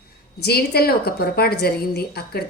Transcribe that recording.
జీవితంలో ఒక పొరపాటు జరిగింది. అక్కడితో.